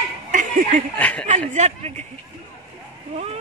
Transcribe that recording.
Hăn jăt.